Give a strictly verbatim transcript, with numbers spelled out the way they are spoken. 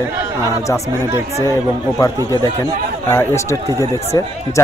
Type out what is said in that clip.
জাসমিনে দেখছে এবং ওপার থেকে দেখেন স্টেট থেকে দেখছে।